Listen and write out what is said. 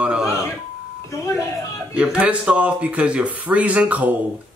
You're pissed off because you're freezing cold.